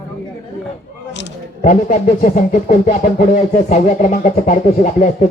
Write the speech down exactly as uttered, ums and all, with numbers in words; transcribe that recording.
तालुका अध्यक्ष संकेत कोलते, आपण पुढे यायचं. सहाव्या क्रमांकाचं पारितोषिक आपल्या हस्ते.